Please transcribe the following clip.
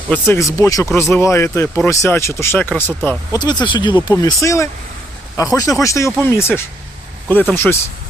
Оцих з бочок розливаєте поросяче, то ще красота. От ви це все діло помісили, а хоч не хочете його помісиш. Коли там щось.